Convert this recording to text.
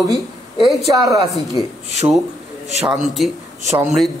রবি এই চার রাশিকে সুখ, শান্তি, সমৃদ্ধি।